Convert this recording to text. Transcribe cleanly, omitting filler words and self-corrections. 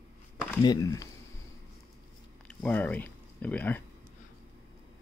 Mitten. Where are we? There we are.